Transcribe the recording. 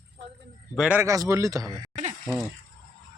বেড়ার গাছ বললেই তো হবে। হুম।